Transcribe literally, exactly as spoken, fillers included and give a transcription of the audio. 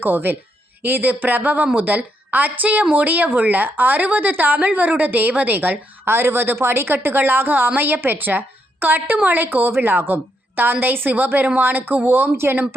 கோவில். இது பிரபவம் முதல் அச்சய முடிய உள்ள அறுபது தமிழ் வருட தேவதைகள் அறுபது படிக்கட்டுகளாக அமைய பெற்ற கட்டுமலை கோவிலாகும். தந்தை சிவபெருமானுக்கு ஓம் எனும்.